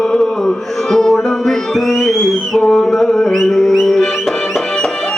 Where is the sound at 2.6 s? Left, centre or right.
Centre.